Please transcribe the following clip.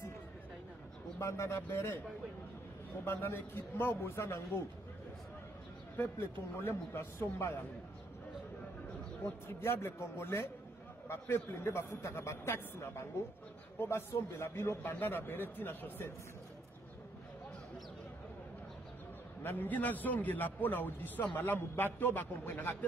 Kobanda na béret, kobanda na équipement boza nango, peuple congolais moto asomba yango. Contribuable congolais, bapeuple nde bafutaka bataxe na bango mpo basombela bino banda na béret ntina chaussette. Nalingi nazongela mpo na audition ya malamu, bato bakomprenaka te.